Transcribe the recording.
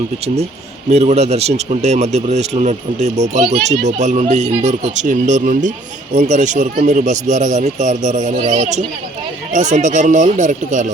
అనిపించింది. మీరు కూడా దర్శించుకుంటే మధ్యప్రదేశ్లో ఉన్నటువంటి భోపాల్కి వచ్చి, భోపాల్ నుండి ఇండోర్కి వచ్చి, ఇండోర్ నుండి ఓంకారేశ్వర్కు మీరు బస్ ద్వారా కానీ కార్ ద్వారా కానీ రావచ్చు. సొంత కారు ఉన్న వాళ్ళు డైరెక్ట్ కార్లో.